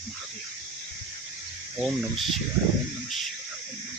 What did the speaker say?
મહાદેવ. ઓમ નમઃ શિવાય, ઓમ નમઃ શિવાય, ઓમ નમઃ.